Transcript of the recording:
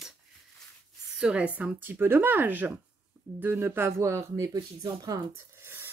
Serait-ce un petit peu dommage de ne pas voir mes petites empreintes?